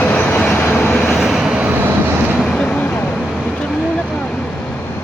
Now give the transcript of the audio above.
Picture muna tayo. Picture muna tayo.